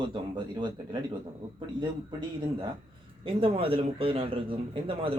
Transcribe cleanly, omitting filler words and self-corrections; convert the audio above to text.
29, 28 இல்லாட்டி 29. இப்படி இருந்தால் எந்த மாதத்தில் 30 நாள் இருக்கும், எந்த மாதத்தில்?